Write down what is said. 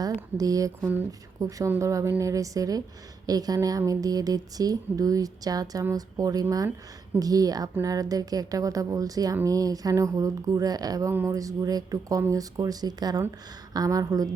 দিয়ে খুব সুন্দরভাবে নেড়ে চেড়ে এখানে আমি দিয়ে দিচ্ছি 2 চা চামচ পরিমাণ ঘি। আপনাদেরকে একটা কথা বলছি, আমি এখানে হলুদ গুঁড়া এবং মরিচ গুঁড়া একটু কম ইউজ করছি, কারণ আমার হলুদ।